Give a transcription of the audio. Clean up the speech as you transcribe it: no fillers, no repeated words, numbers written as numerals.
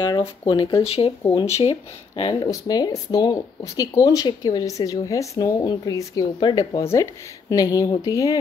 Are of conical shape, cone shape, and उसमें snow, उसकी cone shape की वजह से जो है स्नो उन ट्रीज़ के ऊपर डिपॉजिट नहीं होती है।